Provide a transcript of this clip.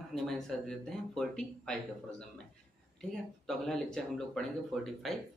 Answer देते हैं 45 aphorism में। ठीक है, तो अगला लेक्चर हम लोग पढ़ेंगे 45।